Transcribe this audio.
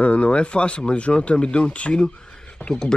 Não é fácil, mas o Jonathan me deu um tiro. Tô com o